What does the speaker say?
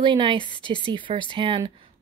Really nice to see firsthand.